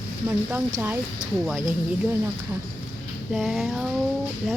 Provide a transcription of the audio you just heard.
มันต้องใช้ถั่วอย่างนี้ด้วยนะคะ แล้ว